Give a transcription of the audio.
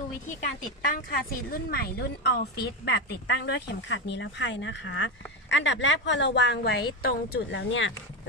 วิธีการติดตั้งคาร์ซีทรุ่นใหม่รุ่น All Fit แบบติดตั้งด้วยเข็มขัดนิรภัยนะคะ อันดับแรกพอเราวางไว้ตรงจุดแล้วเนี่ย